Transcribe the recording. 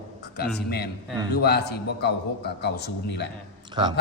ก็สิแมนหรือว่าสิบ่96กับ90นี่แหละ ครับ